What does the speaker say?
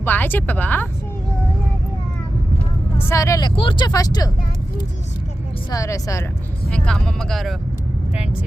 Bye చెప్పావా? సరేలే, కూర్చో ఫస్ట్. సరే సరే. ఇంకా అమ్మమ్మ గారు ఫ్రెండ్స్.